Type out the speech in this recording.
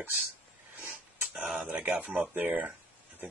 That I got from up there. I think.